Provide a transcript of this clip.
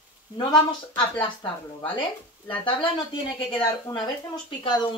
No vamos a aplastarlo, ¿vale? La tabla no tiene que quedar, una vez hemos picado.